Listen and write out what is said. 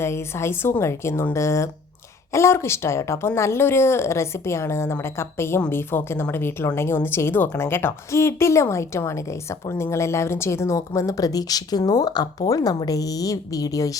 Guys, ഹൈസൂം കഴിക്കുന്നുണ്ട്. എല്ലാവർക്കും ഇഷ്ടമായി കേട്ടോ. അപ്പോൾ നല്ലൊരു റെസിപ്പിയാണ്. നമ്മുടെ കപ്പയും ബീഫും ഒക്കെ നമ്മുടെ വീട്ടിലുണ്ടെങ്കിൽ ഒന്ന് ചെയ്തു നോക്കണം കേട്ടോ. കിടിലം ഐറ്റമാണ് ഗൈസ്. അപ്പോൾ നിങ്ങളെല്ലാവരും ചെയ്ത് നോക്കുമെന്ന് പ്രതീക്ഷിക്കുന്നു. അപ്പോൾ നമ്മുടെ ഈ വീഡിയോ